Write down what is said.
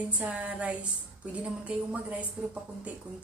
Sa rice, pwede naman kayong mag-rice pero pakunti-kunti.